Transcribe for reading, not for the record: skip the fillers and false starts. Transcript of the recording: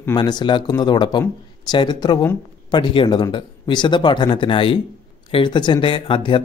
മനസ്സിലാക്കുന്നതോടൊപ്പം ചരിത്രവും പഠിക്കേണ്ടതുണ്ട്. വിശദ പഠനത്തിനായി എഴുത്തച്ഛന്റെ അധ്യാത്മ.